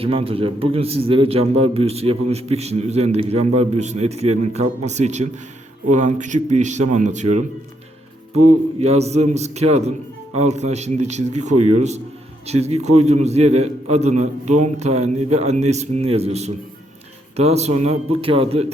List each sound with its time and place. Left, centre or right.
0.0 s a man's voice: right
8.8 s a man's voice: right